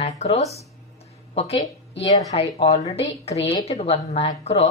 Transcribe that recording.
Macros. Okay, here I already created one macro.